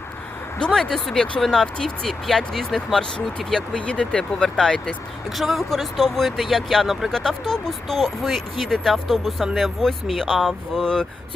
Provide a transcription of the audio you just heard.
Думайте собі, якщо ви на автівці, 5 різних маршрутів, як ви їдете, повертаєтесь. Якщо ви використовуєте, як я, наприклад, автобус, то ви їдете автобусом не в 8, а в